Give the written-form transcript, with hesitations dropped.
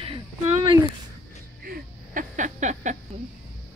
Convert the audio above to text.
Oh my God.